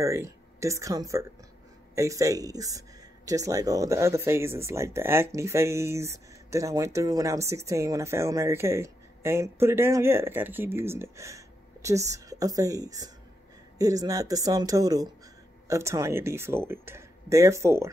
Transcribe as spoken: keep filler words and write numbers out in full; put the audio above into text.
Discomfort, a phase, just like all the other phases, like the acne phase that I went through when I was sixteen when I found Mary Kay. Ain't put it down yet. I gotta keep using it. Just a phase. It is not the sum total of Tanya D. Floyd. Therefore,